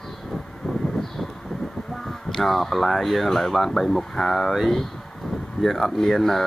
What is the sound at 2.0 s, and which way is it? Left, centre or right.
Speech, centre.